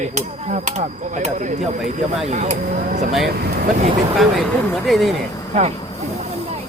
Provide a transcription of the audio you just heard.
พุ่น ครับครับ เขาเจ้าสิเที่ยวไปเที่ยวมาอยู่นี่สมัยมันสิเป็นป่าไม้คุ้มเหมือนได้นี่เนี่ย ครับ